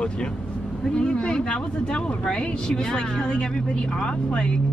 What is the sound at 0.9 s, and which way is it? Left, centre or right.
A woman's voice, left.